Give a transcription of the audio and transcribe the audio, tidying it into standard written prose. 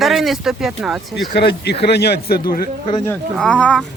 Мандарини 115. І храняться дуже. Храняться. Ага.